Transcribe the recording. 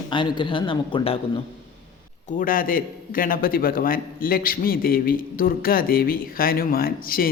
അനുഗ്രഹം നമുക്കുണ്ടാകുന്നു. കൂടാതെ ഗണപതി ഭഗവാൻ, ലക്ഷ്മി ദേവി, ദുർഗാദേവി, ഹനുമാൻ, ശനി.